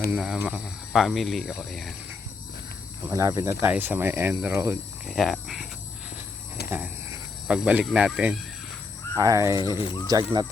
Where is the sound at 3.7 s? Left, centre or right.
Right.